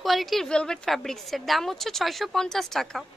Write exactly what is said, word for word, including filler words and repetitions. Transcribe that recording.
কোয়ালিটির ভেলভেট ফ্যাব্রিক্সের দাম হচ্ছে ছয়শো পঞ্চাশ টাকা।